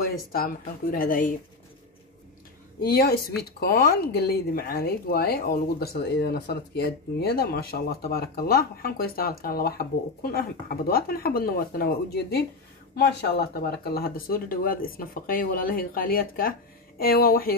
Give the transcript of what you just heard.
Haystaa, maxaan ku yirahdaye, iyo sweet corn, galleyda macaaneyd waaye oo lagu darsada iyadana sanadkii adduunyada. Maasha Allah, tabaaraka Allah. Waxaan ku haystaa halkan laba xabo ukun ah, xabad waatan, xabadna waatana, waa ujeediin. Maasha Allah, tabaaraka Allah. Hadda soo dhadhawaada, isnafaqeeya walaalahayga qaaliyaadka ah. Ee waa wax.